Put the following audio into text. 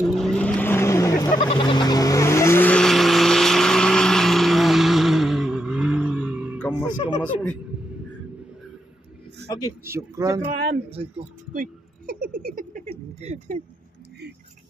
Kamas, kamas, uy. Okay. Shukran. Shukran. Sa ito. Uy.